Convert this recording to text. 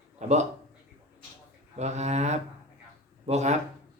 จัมโบ้ โบครับ โบครับ